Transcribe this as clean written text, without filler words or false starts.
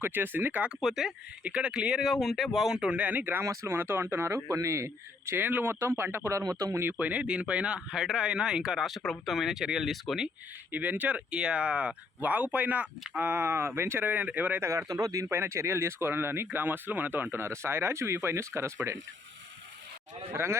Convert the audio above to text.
వచ్చేసింది. కాకపోతే ఇక్కడ క్లియర్గా ఉంటే బాగుంటుండే అని గ్రామస్తులు మనతో అంటున్నారు. కొన్ని చేన్లు మొత్తం, పంట పొలాలు మొత్తం మునిగిపోయినాయి. దీనిపైన హైడ్రా అయినా ఇంకా రాష్ట్ర ప్రభుత్వం అయినా చర్యలు తీసుకొని ఈ వెంచర్, ఈ వాగు పైన వెంచర్ ఎవరైతే కడుతున్నారో దీనిపైన చర్యలు తీసుకోవాలని గ్రామస్తులు మనతో అంటున్నారు. Sairaj, V5 news correspondent. Ranga.